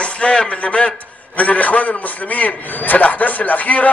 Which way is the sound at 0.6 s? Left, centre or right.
Left.